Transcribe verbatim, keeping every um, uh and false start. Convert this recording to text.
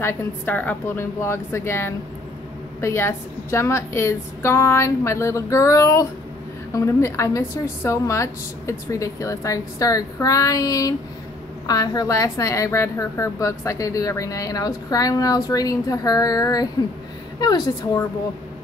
I can start uploading vlogs again. But yes, Gemma is gone, my little girl. I'm gonna, I miss her so much. It's ridiculous. I started crying on her last night. I read her her books like I do every night, and I was crying when I was reading to her. And it was just horrible.